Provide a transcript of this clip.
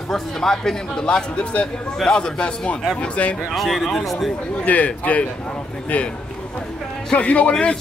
Versus, in my opinion, with the Lox and Dipset, that was the best one. You know what I'm saying? Jada did his thing. Yeah, Jada. I don't think. Yeah. Because you know what it is?